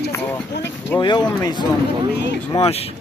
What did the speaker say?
Lo'ya 10 ming so'm. Mosh.